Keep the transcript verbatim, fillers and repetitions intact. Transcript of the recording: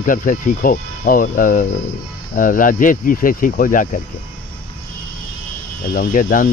से सीखो और राजेश जी से सीखो जा करके। लौंडे दान।